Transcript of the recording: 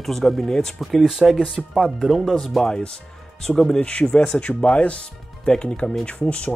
Outros gabinetes, porque ele segue esse padrão das baias. Se o gabinete tiver 7 baias, tecnicamente funciona.